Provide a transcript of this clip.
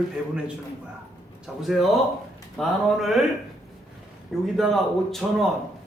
배분해 주는 거야. 자, 보세요. 10,000원을 여기다가 5,000원.